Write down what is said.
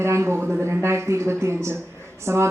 വരാൻ പോകുന്നത് 2025 സമാ.